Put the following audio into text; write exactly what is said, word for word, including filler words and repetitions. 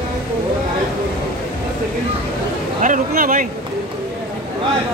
अरे रुकना भाई।